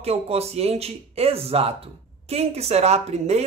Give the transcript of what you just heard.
Que é o quociente exato. Quem que será a primeira